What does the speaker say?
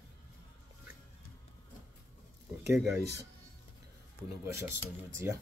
Ok guys, pou nou pran chans nou jodi a.